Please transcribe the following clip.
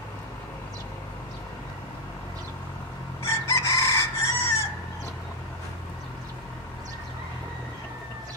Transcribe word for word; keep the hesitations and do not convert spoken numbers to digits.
(no speech)